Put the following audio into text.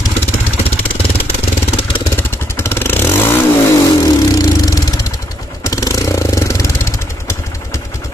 (no speech)